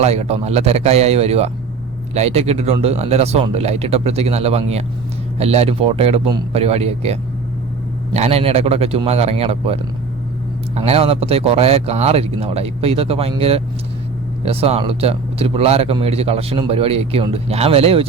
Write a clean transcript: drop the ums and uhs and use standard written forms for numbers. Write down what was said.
കേട്ടോ, നല്ല തിരക്കായി വരിക. ലൈറ്റൊക്കെ ഇട്ടിട്ടുണ്ട്, നല്ല രസമുണ്ട്. ലൈറ്റ് ഇട്ടപ്പോഴത്തേക്ക് നല്ല ഭംഗിയാണ്. എല്ലാവരും ഫോട്ടോ എടുപ്പും പരിപാടിയൊക്കെയാണ്. ഞാൻ അതിന് ഇടയ്ക്കൂടെയൊക്കെ ചുമ്മാ കറങ്ങി നടക്കുമായിരുന്നു. അങ്ങനെ വന്നപ്പോഴത്തേക്ക് കുറേ കാറിരിക്കുന്നു അവിടെ. ഇപ്പം ഇതൊക്കെ ഭയങ്കര രസമാണല്ലോ. ഒത്തിരി പിള്ളേരൊക്കെ മേടിച്ച് കളക്ഷനും പരിപാടിയൊക്കെ ഉണ്ട്. ഞാൻ വില ചോദിച്ചു.